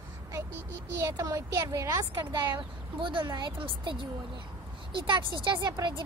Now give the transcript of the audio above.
И это мой первый раз, когда я буду на этом стадионе. Итак, сейчас я.